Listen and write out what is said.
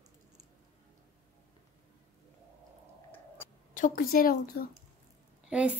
Çok güzel oldu.